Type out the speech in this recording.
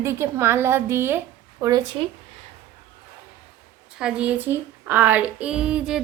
দিকে মালা দিয়ে করেছি, সাজিয়েছি। আর এই যে।